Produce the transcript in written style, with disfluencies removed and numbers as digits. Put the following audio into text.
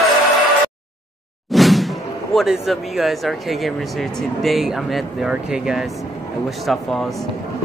What is up, you guys? Arcade Gamers here. Today I'm at the arcade, guys, at Wichita Falls.